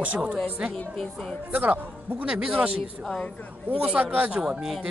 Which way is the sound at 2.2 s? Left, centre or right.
Centre.